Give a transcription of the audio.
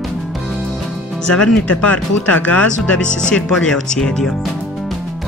Zavrnite par puta gazu da bi se sir bolje ocijedio.